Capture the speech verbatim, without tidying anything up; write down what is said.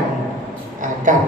กับ